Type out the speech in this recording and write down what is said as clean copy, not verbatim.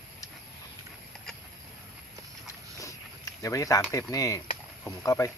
เดี๋ยววันที่ 30นี่ ผมก็ไป